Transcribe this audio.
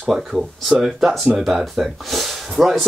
Quite cool. So that's no bad thing. Right, so